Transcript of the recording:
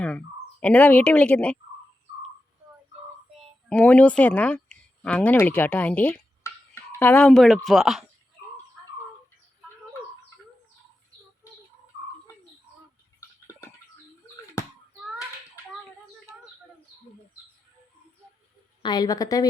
എന്നതാ വീട്ടിൽ വിളിക്കുന്നേ? മോനൂസ എന്നാ? അങ്ങനെ വിളിക്കാം കേട്ടോ ആൻറ്റി, അതാകുമ്പോൾ എളുപ്പമാണ്. അയൽപക്കത്തെ.